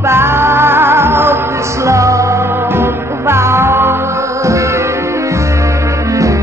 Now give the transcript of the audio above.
About this love of ours.